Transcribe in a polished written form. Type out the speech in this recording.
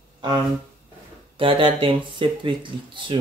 and gather them separately too.